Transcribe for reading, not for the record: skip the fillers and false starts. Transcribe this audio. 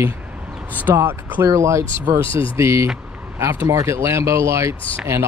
Stock clear lights versus the aftermarket Lambo lights, and